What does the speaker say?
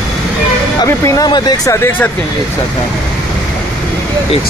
अभी पीना मत, एक साथ, एक साथ कहेंगे, एक साथ, हाँ एक।